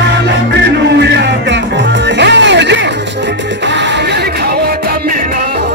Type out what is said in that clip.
Mbilu yanga. Oh, yeah.